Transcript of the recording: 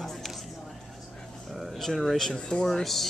Generation Force.